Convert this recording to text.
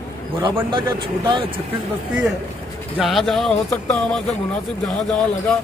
बोराबंडा का छोटा है, 36 बस्ती है, जहाँ जहाँ हो सकता है हमारे से मुनासिब जहाँ जहाँ लगा।